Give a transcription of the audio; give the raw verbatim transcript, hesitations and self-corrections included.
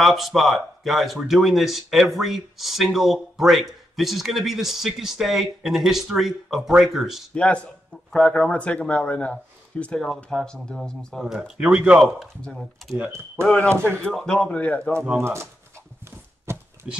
Top spot. Guys, we're doing this every single break. This is gonna be the sickest day in the history of Breakers. Yes, Cracker, I'm gonna take them out right now. He was taking all the packs. I'm doing some stuff. Okay. Here we go. I'm saying like, Yeah. Wait, wait, no, I'm saying, don't open it yet. Don't open it. No, I'm not. This